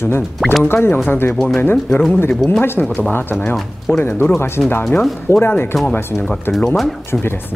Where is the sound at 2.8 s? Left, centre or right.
Centre.